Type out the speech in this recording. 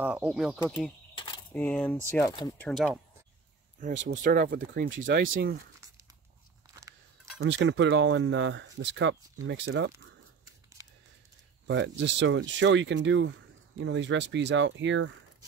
Oatmeal cookie and see how it turns out. All right, so we'll start off with the cream cheese icing. I'm just going to put it all in this cup and mix it up. But just so show you can do, you know, these recipes out here.